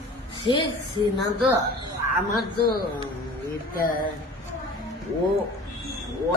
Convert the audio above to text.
শেখ হাসিনা তো আমার তো এটা ও।